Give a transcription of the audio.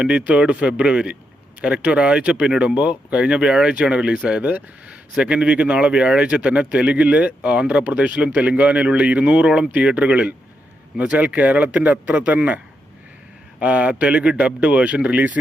23 ഫെബ്രുവരി correct ഒരാഴ്ച പിന്നിടുമ്പോൾ, കഴിഞ്ഞ വ്യാഴാഴ്ചയാണ് റിലീസായത്. സെക്കൻഡ് വീക്ക് നാളെ വ്യാഴാഴ്ച തന്നെ തെലുങ്കിൽ ആന്ധ്രാപ്രദേശിലും തെലുങ്കാനയിലുള്ള 200ഓളം തിയേറ്ററുകളിൽ, എന്ന് വെച്ചാൽ കേരളത്തിന്റെ അത്ര തന്നെ തെലുങ്ക് dubbed version release.